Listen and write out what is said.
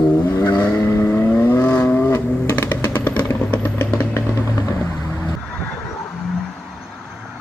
(no speech)